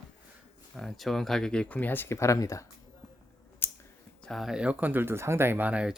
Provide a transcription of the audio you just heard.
좋은 가격에 구매하시기 바랍니다. 자, 에어컨들도 상당히 많아요.